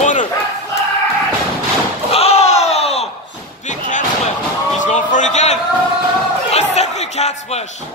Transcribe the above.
Corner. Oh! Big cat splash. He's going for it again. A second cat splash.